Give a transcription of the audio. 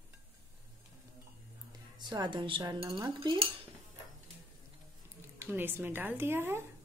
स्वाद अनुसार नमक भी हमने इसमें डाल दिया है।